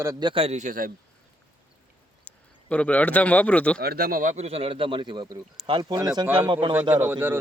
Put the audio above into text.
દેખાઈ રહી છે સાહેબ. બરોબર, અડધામાં વાપર્યું હતું. અડધામાં વાપર્યું છે અને અડધામાં નથી વાપર્યું. હાલ ફૂલની અને સંખ્યામાં પણ વધારો થઈ વધારો.